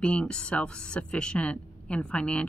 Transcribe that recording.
Being self-sufficient and financially.